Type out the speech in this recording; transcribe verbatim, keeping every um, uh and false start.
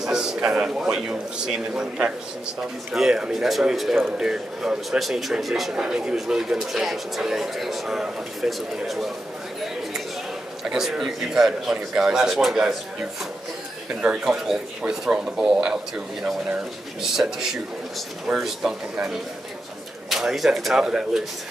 Is this kind of what you've seen in the practice and stuff? Yeah, I mean, that's what we expect from Derek, um, especially in transition. I think he was really good in transition today, um, defensively as well. I guess you, you've had plenty of guys that Last one, guys. You've been very comfortable with throwing the ball out to, you know, when they're set to shoot. Where's Duncan kind of? Uh, he's at the top of that list.